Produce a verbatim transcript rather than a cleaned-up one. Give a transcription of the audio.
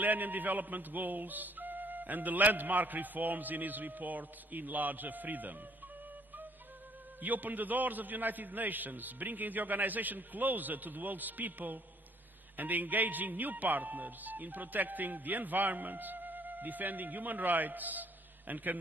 Millennium Development Goals and the landmark reforms in his report In Larger Freedom. He opened the doors of the United Nations, bringing the organization closer to the world's people and engaging new partners in protecting the environment, defending human rights, and